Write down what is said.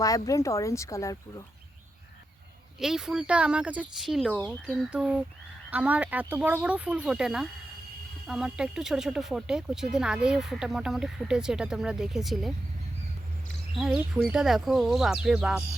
Vibrant orange colour পুরো। এই ফুলটা আমার কাছে ছিল, কিন্তু আমার এত বড় বড় ফুল ফোটে না, আমারটা একটু ছোট ছোট ফোটে। কিছুদিন আগেই মোটামুটি ফুটেছে, এটা তোমরা দেখেছিলে। আর এই ফুলটা দেখো, ও বাপরে বাপ।